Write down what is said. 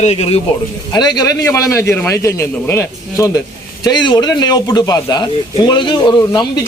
அரை ஏக்கருக்கு போடுங்க. அரை ஏக்கரை நீங்கள் வளமையாக செய்கிற மாதிரி செய்யுங்க. இந்த முறை சொந்த செய்து போட்டு ரெண்டையும் ஒப்பிட்டு பார்த்தா உங்களுக்கு ஒரு நம்பிக்கை.